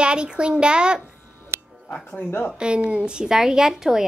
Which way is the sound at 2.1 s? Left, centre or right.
Left.